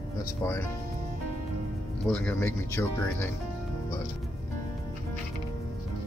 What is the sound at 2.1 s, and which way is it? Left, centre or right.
Speech, centre.